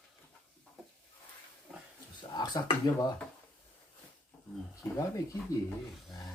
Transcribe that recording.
싹싹 비벼봐. 기가 막히지.